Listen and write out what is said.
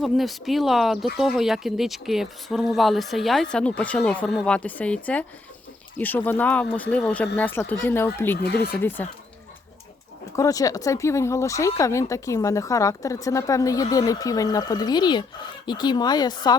Б не вспіла до того, як індички сформувалися яйця, ну, почало формуватися яйце, і що вона, можливо, вже б несла тоді неоплідні. Дивіться, дивіться. Коротше, цей півень голошийка, він такий в мене характер. Це, напевне, єдиний півень на подвір'ї, який має сам.